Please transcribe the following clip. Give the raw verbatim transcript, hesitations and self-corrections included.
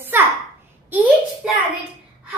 Sun. Each planet